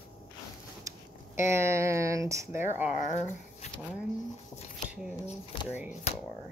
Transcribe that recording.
And there are 1, 2, 3, 4.